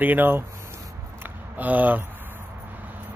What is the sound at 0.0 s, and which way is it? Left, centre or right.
Speech, right.